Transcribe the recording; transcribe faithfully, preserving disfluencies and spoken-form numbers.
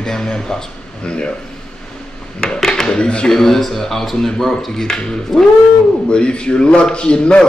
Damn near impossible. Yeah. Yeah. But if you That's an alternate route to get to really Woo, but if you're lucky enough.